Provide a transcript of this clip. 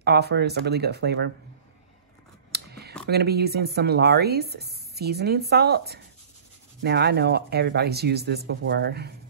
Offers a really good flavor. We're gonna be using some Lawry's seasoning salt. Now I know everybody's used this before.